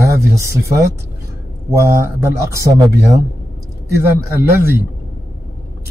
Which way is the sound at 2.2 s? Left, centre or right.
Centre.